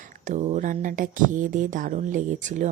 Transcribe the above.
তো রান্নাটা খেয়ে দিয়ে দারুণ লেগেছিলো।